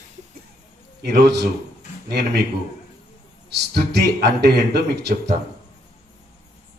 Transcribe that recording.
ఈరోజు నేను మీకు స్తుతి అంటే ఏంటో మీకు చెప్తాను.